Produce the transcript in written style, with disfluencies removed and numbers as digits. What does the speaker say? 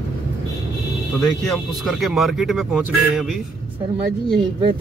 तो देखिए हम पुष्कर के मार्केट में पहुंच गए हैं अभी। शर्मा जी यहीं पे।